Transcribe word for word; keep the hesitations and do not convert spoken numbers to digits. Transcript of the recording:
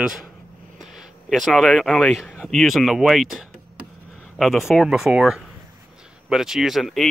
It's not only using the weight of the four by four, but it's using